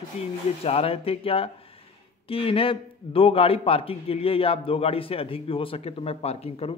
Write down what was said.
क्योंकि ये चाह रहे थे क्या कि इन्हें दो गाड़ी पार्किंग के लिए या आप दो गाड़ी से अधिक भी हो सके तो मैं पार्किंग करूं।